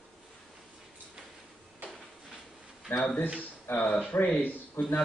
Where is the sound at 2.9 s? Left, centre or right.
Left.